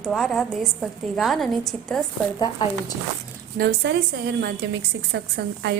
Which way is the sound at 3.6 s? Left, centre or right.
Right.